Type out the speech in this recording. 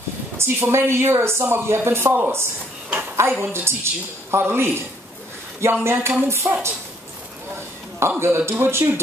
See, for many years, some of you have been followers. I want to teach you how to lead. Young man, come in front. I'm going to do what you do.